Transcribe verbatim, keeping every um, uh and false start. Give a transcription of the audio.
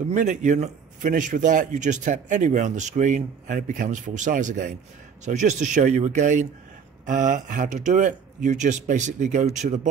The minute you're finished with that, you just tap anywhere on the screen and it becomes full size again. So just to show you again uh, how to do it, you just basically go to the bottom.